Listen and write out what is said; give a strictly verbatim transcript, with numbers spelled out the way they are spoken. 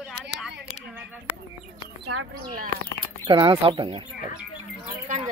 சாப்பிட்றீங்களா? அக்கா நான் சாப்பிட்டேங்க.